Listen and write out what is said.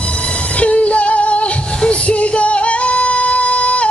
Love.